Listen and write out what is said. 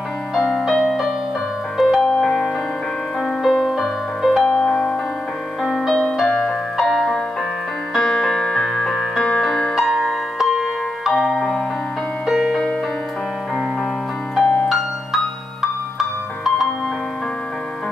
(no speech)